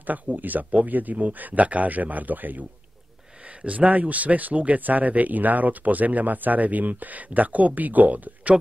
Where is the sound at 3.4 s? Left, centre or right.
Right.